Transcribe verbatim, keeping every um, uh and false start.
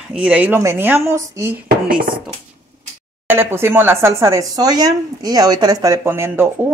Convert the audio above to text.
Y de ahí lo meneamos y listo. Ya le pusimos la salsa de soya y ahorita le estaré poniendo un